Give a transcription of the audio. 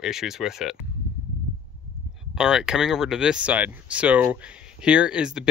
Issues with it. All right, coming over to this side. So here is the